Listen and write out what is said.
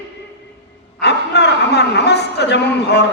আপনার আমার নামাজটা যেমন হওয়ার।